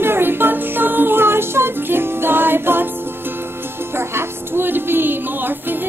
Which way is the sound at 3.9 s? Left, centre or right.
Right.